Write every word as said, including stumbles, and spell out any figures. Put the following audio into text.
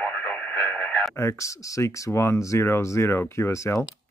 X six one zero zero Q S L.